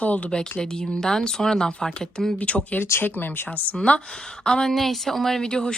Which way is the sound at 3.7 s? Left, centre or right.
Centre.